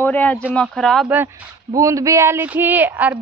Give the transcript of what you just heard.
हो रहा है जमा खराब है, बूंद भी आ ली थी और।